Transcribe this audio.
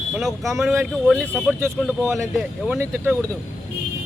మనం ఒక common మ్యాన్కి only support చేసుకుంటూ పోవాలంతే, ఎవరిని తిట్టకూడదు.